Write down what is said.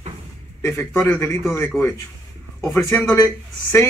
Efectuar el delito de cohecho, ofreciéndole 6.